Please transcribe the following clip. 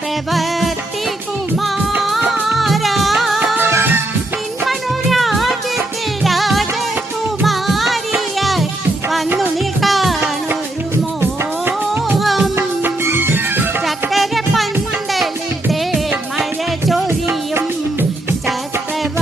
ചക്രവർത്തി കുമാര, നിൻ മനോരാജ്യത്തിൽ രാജകുമാരിയായി വന്നു നിൽക്കാനൊരു മോഹം. ചക്കര പന്തലിൽ മഴ ചൊരിയും.